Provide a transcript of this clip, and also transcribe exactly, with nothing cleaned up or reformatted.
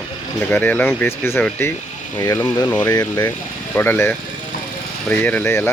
இந்த கறி எல்லாமே பீஸ் பீஸாக வெட்டி எலும்பு, நுரையீரல், குடல், அப்புறம் ஈரல் எல்லாம்.